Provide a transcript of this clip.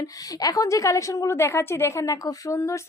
এখন যে কালেকশনগুলো দেখাচ্ছি দেখেন না, খুব সুন্দর।